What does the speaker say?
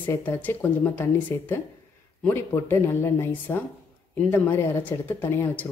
சேர்த்தாச்சு. கொஞ்சமாக தண்ணி சேர்த்து மூடி போட்டு நல்லா நைஸாக இந்த மாதிரி அரைச்செடுத்து தனியாக வச்சுருவோம்.